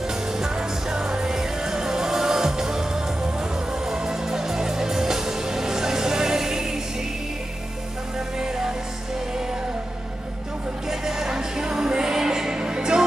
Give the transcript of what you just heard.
Don't forget that I'm human. Don't.